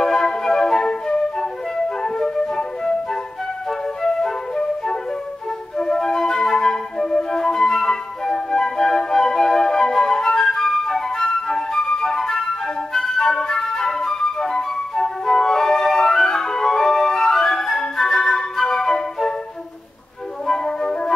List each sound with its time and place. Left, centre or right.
0.0 s flute: centre
20.4 s flute: centre